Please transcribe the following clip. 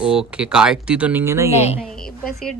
Okay, काटती तो नहीं है ना ये? नहीं, बस ये।